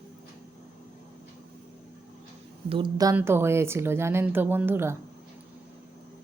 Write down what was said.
দুর্দান্ত হয়েছিল জানেন তো বন্ধুরা।